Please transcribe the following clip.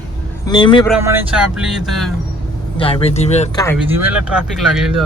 नेहमीप्रमाणेच आपली इथं गावे दिवे काय दिव्याला ट्रॅफिक लागलेली.